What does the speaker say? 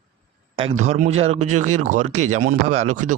এক ধর্মযাজকের ঘরকে যেমনভাবে আলোকিত।